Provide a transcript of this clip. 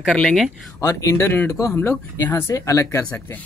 कर लेंगे और इंडोर यूनिट को हम लोग यहाँ से अलग कर सकते हैं।